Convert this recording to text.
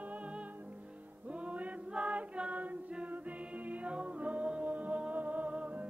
Who is like unto thee, O Lord?